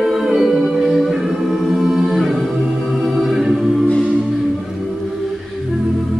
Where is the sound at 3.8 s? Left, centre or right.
Left.